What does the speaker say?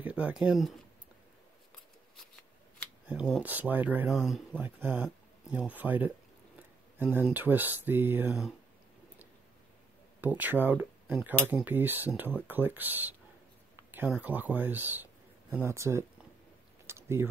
Get back in. It won't slide right on like that. You'll fight it. And then twist the bolt shroud and cocking piece until it clicks counterclockwise, and that's it. The